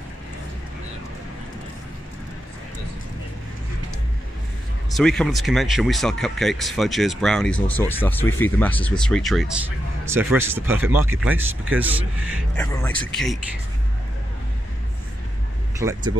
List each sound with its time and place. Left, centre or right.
4.9 s speech: centre
15.8 s speech: centre